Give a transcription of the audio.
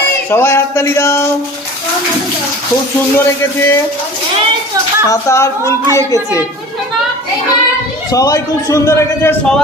সবাই হাততালি দাও। খুব সুন্দর এঁকেছে, ছাতা আর কুলপি এঁকেছে। সবাই খুব সুন্দর এঁকেছে সবাই।